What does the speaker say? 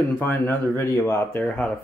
Couldn't find another video out there how to